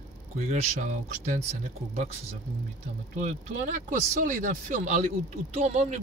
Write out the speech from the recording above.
Koji rešava ukrštenca nekog baksuza glumi tamo. To je onako solidan film, ali u tom.